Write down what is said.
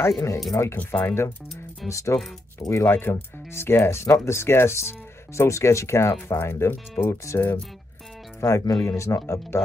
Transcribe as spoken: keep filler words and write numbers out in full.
Isn't it? You know, you can find them and stuff, but we like them scarce. Not the scarce, so scarce you can't find them, but um, five million is not a bad.